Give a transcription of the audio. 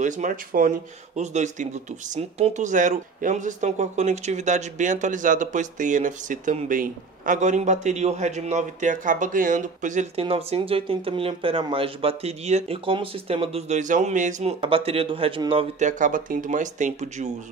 Smartphone. Os dois têm Bluetooth 5.0 e ambos estão com a conectividade bem atualizada, pois tem NFC também. Agora em bateria o Redmi 9T acaba ganhando, pois ele tem 980 mAh a mais de bateria e como o sistema dos dois é o mesmo, a bateria do Redmi 9T acaba tendo mais tempo de uso.